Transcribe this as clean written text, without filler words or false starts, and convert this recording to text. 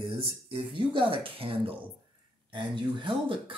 Is if you got a candle and you held a